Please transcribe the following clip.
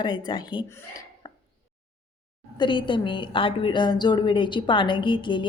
करायचं आहे. तर इथे मी 8 जोडविड्याची पानं घेतलेली.